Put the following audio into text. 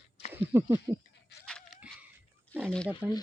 आणि आता आपण.